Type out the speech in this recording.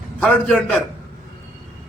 Third gender.